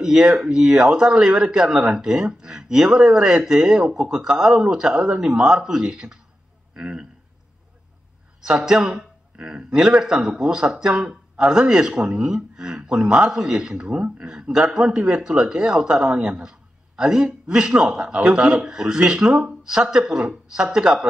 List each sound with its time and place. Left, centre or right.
0.0 s a man's voice: centre
8.5 s speech: centre